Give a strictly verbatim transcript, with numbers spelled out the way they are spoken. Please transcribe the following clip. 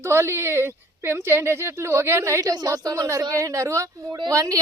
తోలి పెంచేయండి చెట్లు ఒకే నైట్ మొత్తం నరికేయండారు. వన్.